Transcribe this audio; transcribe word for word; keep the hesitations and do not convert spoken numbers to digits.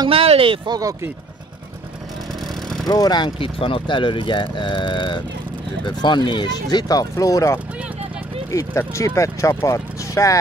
Mellé fogok itt. Flóránk itt van ott elől ugye Fanni és Zita, Flóra, itt a Csipet csapat, Sár.